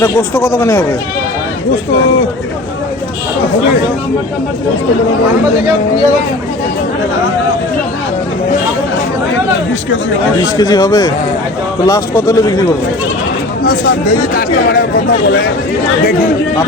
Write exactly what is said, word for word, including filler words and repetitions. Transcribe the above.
এটা গোস্ত কতখানি হবে? গোস্ত হবে, গোস্ত মনে করেন বিশ কেজি। বিশ কেজি হবে। তো লাস্ট কত হলে বিক্রি করবেন? স্যার, দেখি কাস্টমারের কথা বলে দেখি।